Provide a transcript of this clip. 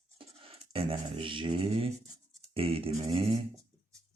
Enerji eğilimi.